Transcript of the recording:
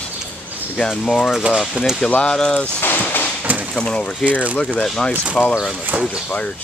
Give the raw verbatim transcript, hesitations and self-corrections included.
Again, more of the paniculatas. And coming over here, look at that nice color on the Fuja Fire.